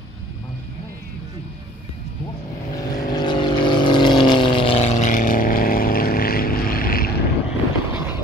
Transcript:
(no speech)